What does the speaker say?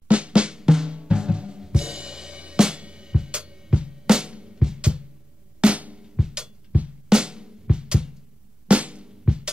(no speech)